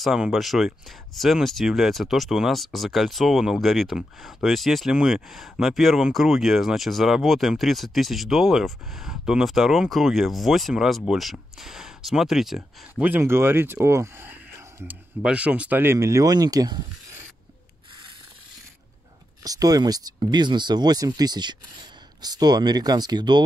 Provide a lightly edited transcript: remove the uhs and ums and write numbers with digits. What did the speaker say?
Самой большой ценностью является то, что у нас закольцован алгоритм. То есть, если мы на первом круге, значит, заработаем 30 тысяч долларов, то на втором круге в 8 раз больше. Смотрите, будем говорить о большом столе миллионнике. Стоимость бизнеса 8100 американских долларов.